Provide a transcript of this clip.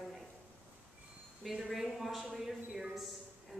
Night. May the rain wash away your fears and